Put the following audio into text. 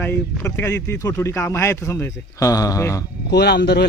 काही प्रत्येकाची ती थोडी थोडी कामं आहेत समजायचं. हां हां हां हां. कोण आमदार होईल?